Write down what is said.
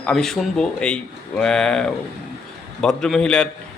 আমি শুনবো এই ভদ্রমহিলার।